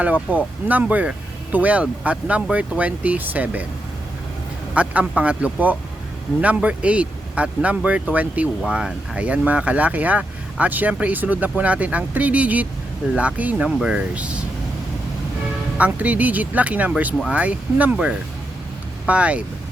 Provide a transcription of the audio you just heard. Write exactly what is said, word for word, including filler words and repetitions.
Pangalawa po, number twelve at number twenty-seven. At ang pangatlo po, number eight at number twenty-one. Ayan mga kalaki ha. At syempre isunod na po natin ang three-digit lucky numbers. Ang three-digit lucky numbers mo ay number five,